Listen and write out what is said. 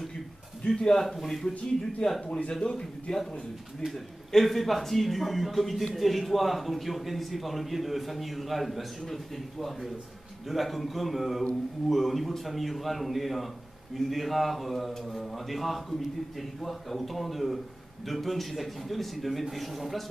S'occupe du théâtre pour les petits, du théâtre pour les ados, puis du théâtre pour les adultes. Elle fait partie du comité de territoire donc, qui est organisé par le biais de Familles Rurales sur notre territoire de la Comcom, où au niveau de Familles Rurales, on est un des rares comités de territoire qui a autant de punch et d'activités. On essaie de mettre des choses en place.